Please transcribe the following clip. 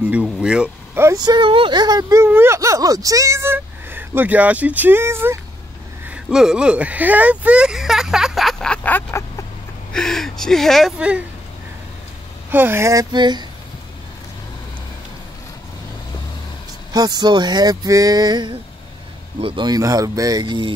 New whip. Oh, she look at her new whip. Look, look, cheesy. Look, y'all, she cheesy. Look, look, happy. She happy. Her happy. Her so happy. Look, don't even know how to bag in.